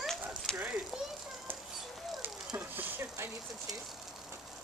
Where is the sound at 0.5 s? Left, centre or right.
Centre.